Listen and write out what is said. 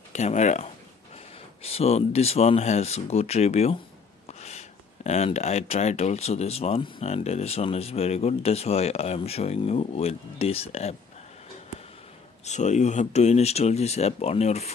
Camera. So this one has good review, and I tried also this one, and this one is very good. That's why I am showing you with this app. So you have to install this app on your phone.